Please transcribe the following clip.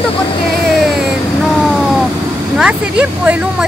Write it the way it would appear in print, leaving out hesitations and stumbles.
Porque no hace bien, pues el humo.